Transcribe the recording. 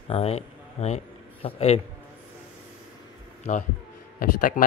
Đấy, đấy, rất êm. Rồi em sẽ tắt máy.